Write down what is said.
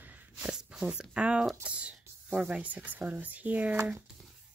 This pulls out, 4x6 photos here.